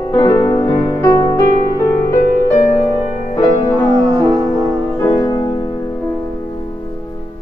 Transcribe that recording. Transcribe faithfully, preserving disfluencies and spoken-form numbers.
Wow.